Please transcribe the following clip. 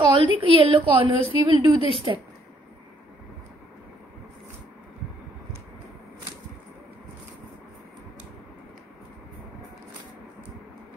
All the yellow corners, we will do this step.